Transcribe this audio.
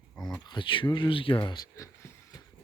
Ama kaçıyor Rüzgar.